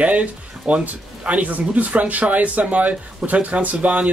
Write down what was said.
Geld und eigentlich ist das ein gutes Franchise, sag mal, Hotel Transylvanien.